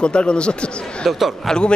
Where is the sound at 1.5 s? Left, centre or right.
Centre.